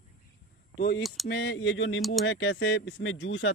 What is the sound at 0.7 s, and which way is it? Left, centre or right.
Speech, left.